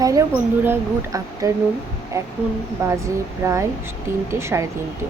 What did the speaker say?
Hello বন্ধুরা, good afternoon. এখন বাজে প্রায় 3টে, 3:30।